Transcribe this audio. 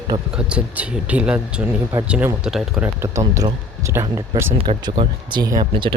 Topic হচ্ছে ঢিলা যোনি ভার্জিনের মতো টাইট করা একটা তন্ত্র, যেটা 100% কার্যকর। জি হ্যাঁ, আপনি যেটা